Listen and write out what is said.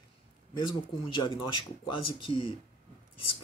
Mesmo com um diagnóstico quase que